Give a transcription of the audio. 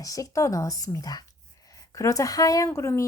하나씩 떠 넣었습니다. 그러자 하얀 구름이